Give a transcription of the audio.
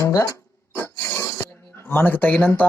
మనకు తగినంత.